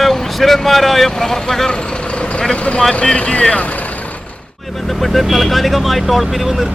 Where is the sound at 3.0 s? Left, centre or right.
Centre.